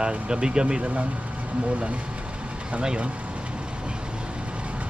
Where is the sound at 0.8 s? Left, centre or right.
Right.